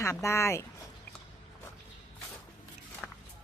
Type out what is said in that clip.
ถามได้